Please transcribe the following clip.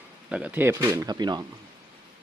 แล้วก็เทพื้นครับพี่น้อง